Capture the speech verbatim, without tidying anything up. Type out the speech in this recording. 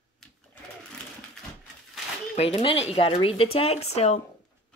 Wait a minute, you gotta read the tag still.